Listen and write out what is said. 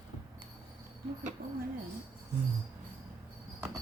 นี่คือโป้งแล้วเหรอ